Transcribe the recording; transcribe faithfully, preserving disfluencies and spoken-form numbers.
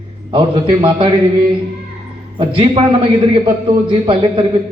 ಅವ್ರ ಜೊತೆ ಮಾತಾಡಿದೀವಿ. ಜೀಪ ನಮಗೆ ಎದುರಿಗೆ ಬತ್ತು, ಜೀಪ್ ಅಲ್ಲೇ ತರಬಿ.